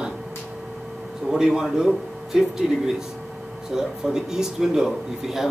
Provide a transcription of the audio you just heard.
So what do you want to do? 50 degrees. So for the east window, if you have